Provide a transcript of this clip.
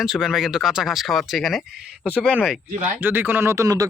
সুফিয়ান ভাই কিন্তু কাঁচা ঘাস খাওয়াচ্ছে এখানে। তো সুফিয়ান ভাই, জি ভাই। যদি কোনো নতুন উদ্যোক্তা